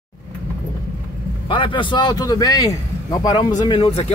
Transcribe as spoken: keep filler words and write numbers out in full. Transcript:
Fala pessoal, tudo bem? Não paramos um minuto aqui.